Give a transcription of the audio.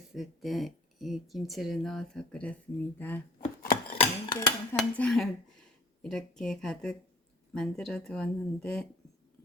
때 이 김치를 넣어서 끓였습니다. 냉채 쌈장을 이렇게 가득 만들어 두었는데.